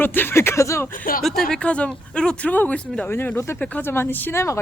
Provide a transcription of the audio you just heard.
롯데백화점으로 들어가고 있습니다. 왜냐면 롯데백화점 안에 시네마가.